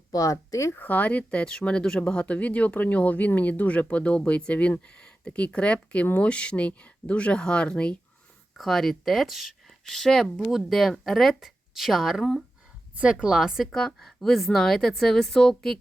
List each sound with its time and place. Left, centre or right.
0.1 s speech: left
0.7 s speech: left; by 12.4 s centre
13.0 s a woman's voice: centre